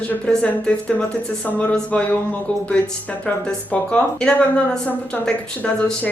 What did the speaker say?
Że prezenty w tematyce samorozwoju mogą być naprawdę spoko. I na pewno na sam początek przydadzą się